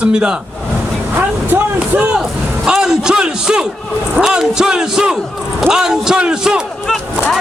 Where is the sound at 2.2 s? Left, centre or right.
Centre.